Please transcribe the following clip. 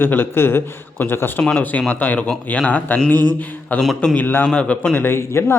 கொஞ்சம் கஷ்டமான விஷயமா தான் இருக்கும். ஏன்னா தண்ணி, அது மட்டும் இல்லாமல் வெப்பநிலை எல்லா.